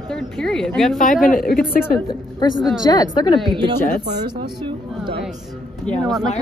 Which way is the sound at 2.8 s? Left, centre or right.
Centre.